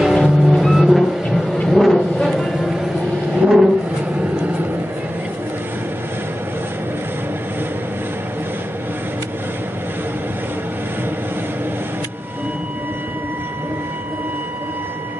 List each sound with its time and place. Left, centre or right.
0.0 s vehicle: centre
2.6 s music: centre
3.4 s vehicle: centre
4.2 s vehicle: right